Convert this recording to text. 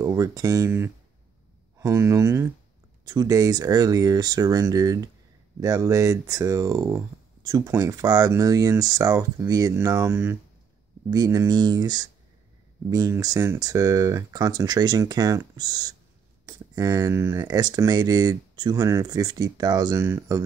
Overcame Hornung 2 days earlier, surrendered. That led to 2.5 million South Vietnamese being sent to concentration camps, and estimated 250,000 of